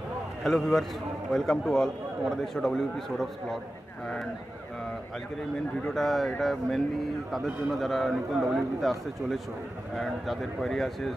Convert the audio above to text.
Hello viewers, welcome to all. তোমরা দেখছো WP Sourav's blog. And আজকের এই মেন ভিডিওটা এটা মেনলি তাদের জন্য যারা নতুন ডব্লিউবিপিতে আসতে চলেছো অ্যান্ড যাদের কোয়ারি আছে।